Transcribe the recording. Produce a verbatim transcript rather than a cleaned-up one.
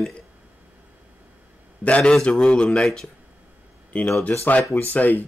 That is the rule of nature. You know, just like we say,